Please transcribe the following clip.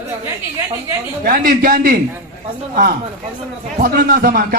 Canteen. ആ, 11-ാം സമ്മാനം.